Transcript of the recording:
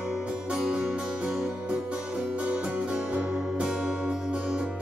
(no speech)